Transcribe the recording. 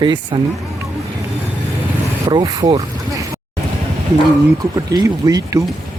Face అని pro 4, ఇంకొకటి V2.